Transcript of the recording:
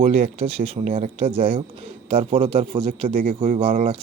বলি একটা, সে শুনে আরেকটা। যাই হোক, তারপরও তার প্রজেক্টটা দেখে খুবই ভালো লাগছে।